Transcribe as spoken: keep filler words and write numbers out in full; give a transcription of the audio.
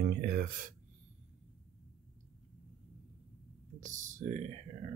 If, let's see here.